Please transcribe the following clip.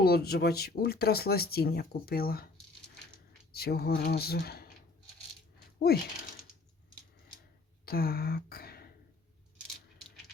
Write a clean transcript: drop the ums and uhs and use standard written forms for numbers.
Охолоджувач Ультрасластін я купила цього разу. Ой. Так.